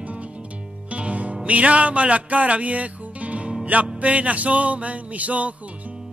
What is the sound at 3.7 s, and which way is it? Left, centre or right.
Music, right.